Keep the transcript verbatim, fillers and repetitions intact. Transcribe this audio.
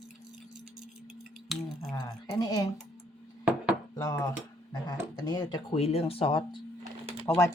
นี่ค่ะ แค่นี้เอง รอนะคะ ตอนนี้เราจะคุยเรื่องซอส เพราะว่า